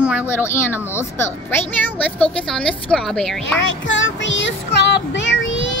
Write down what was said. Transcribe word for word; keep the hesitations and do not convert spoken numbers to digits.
More little animals, but right now, let's focus on the strawberry. Here I come for you, strawberry.